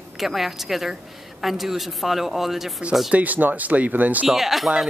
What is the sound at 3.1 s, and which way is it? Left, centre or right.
Speech, right.